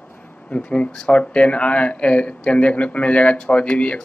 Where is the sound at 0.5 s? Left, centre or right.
Left.